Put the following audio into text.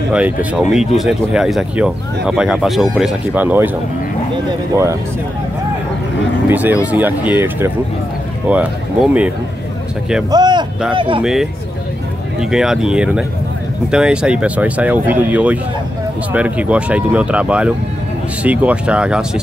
Aí, pessoal, R$ 1.200 aqui, ó. O rapaz já passou o preço aqui pra nós, ó. Olha. Um bezerrozinho aqui extra, viu? Olha, bom mesmo. Isso aqui é dar comer e ganhar dinheiro, né? Então é isso aí, pessoal. Esse aí é o vídeo de hoje. Espero que gostem aí do meu trabalho. Se gostar, já se